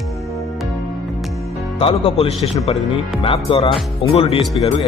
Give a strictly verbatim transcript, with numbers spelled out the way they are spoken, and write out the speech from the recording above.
తాలూకా police station పరిధిని map ద్వారా Ongole DSP గారు.